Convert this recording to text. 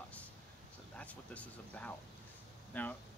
So that's what this is about. Now,